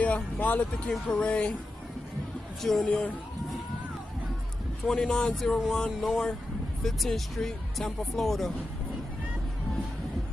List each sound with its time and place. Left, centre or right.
0.0 s speech: left
2.6 s speech: centre
4.8 s speech: centre